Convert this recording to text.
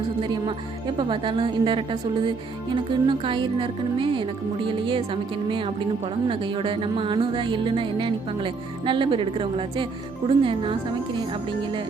சுந்தரி அம்மா எப்போ பார்த்தாலும் இன்டெரக்டாக சொல்லுது, எனக்கு இன்னும் காய்கறி நறுக்கணுமே, எனக்கு முடியலையே, சமைக்கணுமே அப்படின்னு புலம்புன கையோட நம்ம அணு தான் எள்ளுன்னா என்ன நினைப்பாங்களே, நல்ல பேர் எடுக்கிறவங்களாச்சே, கொடுங்க நான் சமைக்கிறேன் அப்படிங்கல.